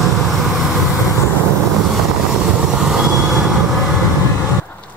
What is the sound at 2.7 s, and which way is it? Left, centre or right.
Train, centre.